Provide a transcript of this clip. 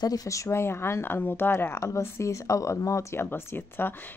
مختلفة شوي عن المضارع البسيط أو الماضي البسيط.